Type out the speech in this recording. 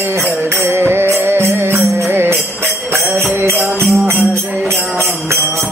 Hare, Hare Rama, Hare Rama.